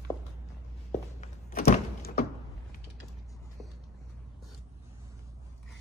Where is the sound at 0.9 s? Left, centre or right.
Left.